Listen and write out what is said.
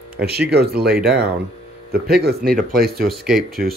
and she goes to lay down, the piglets need a place to escape to.